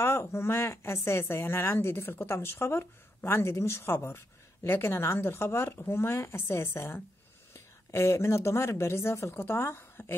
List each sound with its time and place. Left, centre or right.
0.0 s a woman's voice: left